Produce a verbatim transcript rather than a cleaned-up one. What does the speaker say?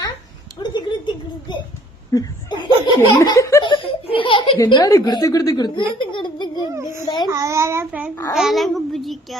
குடுத்து குடுத்து குடுத்து. என்னடி குடுத்து குடுத்து குடுத்து? குடுத்து குடுத்து குடுத்து. அவ்வளோதான் ஃப்ரெண்ட்ஸ், எனக்கு பிடிக்கும்.